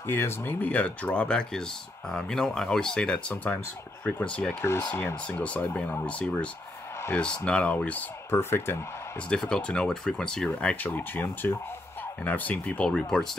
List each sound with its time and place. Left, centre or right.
0.0 s speech: left
8.3 s speech: left
9.3 s speech: centre
10.8 s speech: left
12.9 s speech: centre